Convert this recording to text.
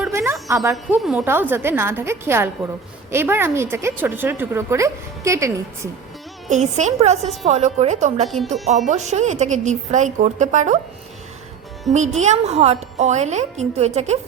করবে না, আবার খুব মোটাও যাতে না থাকে খেয়াল করো। এবার আমি এটাকে ছোট ছোট টুকরো করে কেটে নিচ্ছি। এই same process follow করে তোমরা কিন্তু অবশ্যই এটাকে ডিপ ফ্রাই করতে পারো। মিডিয়াম হট অয়েলে কিন্তু এটাকে।